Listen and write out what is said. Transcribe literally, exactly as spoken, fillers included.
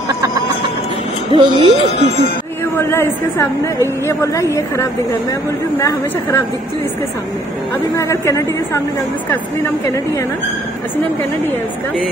ये बोल रहा है इसके सामने, ये बोल रहा है ये खराब दिख रहा है। मैं बोल रही हूँ मैं हमेशा खराब दिखती हूँ इसके सामने। अभी मैं अगर कैनेडी के सामने जाऊँगी, उसका असली नाम कैनेडी है ना, असली नाम कैनेडी है उसका।